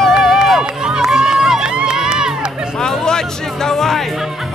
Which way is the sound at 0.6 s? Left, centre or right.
Right.